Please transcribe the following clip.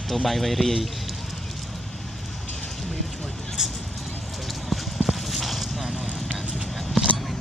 ទៅបាយវៃរាយ។